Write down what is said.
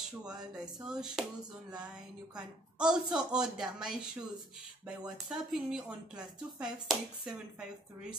Shoe World. I sell shoes online. You can also order my shoes by WhatsApping me on +256 753.